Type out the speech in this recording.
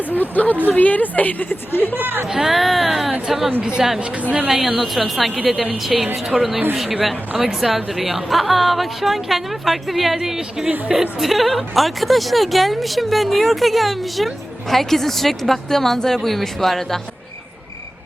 Mutlu mutlu bir yeri seyrediyor. Ha, tamam, güzelmiş. Kızın hemen yanına oturalım. Sanki dedemin şeyiymiş, torunuymuş gibi. Ama güzel duruyor. Aa, bak şu an kendimi farklı bir yerdeymiş gibi hissettim. Arkadaşlar, gelmişim ben New York'a gelmişim. Herkesin sürekli baktığı manzara buymuş bu arada.